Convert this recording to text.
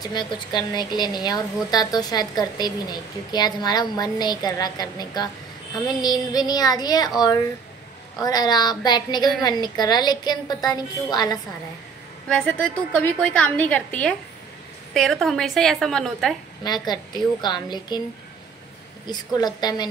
में कुछ करने के लिए नहीं है, और होता तो शायद करते भी नहीं, क्योंकि आज हमारा मन नहीं कर रहा करने का। हमें नींद भी नहीं आ रही है और आराम बैठने का भी मन नहीं कर रहा, लेकिन पता नहीं क्यों आलस आ रहा है। वैसे तो तू कभी कोई काम नहीं करती है, तेरा तो हमेशा ही ऐसा मन होता है। मैं करती हूँ काम, लेकिन इसको लगता है मैं।